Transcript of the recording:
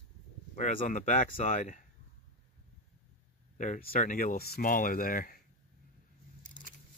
Whereas on the back side, they're starting to get a little smaller there.